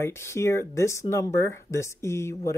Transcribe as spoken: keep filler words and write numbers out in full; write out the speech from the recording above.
Right here, this number, this E, whatever.